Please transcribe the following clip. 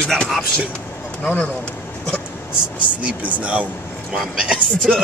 Is not an option. No, no, no. Sleep is now my master.